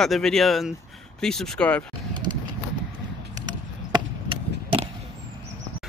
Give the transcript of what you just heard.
Like the video and please subscribe.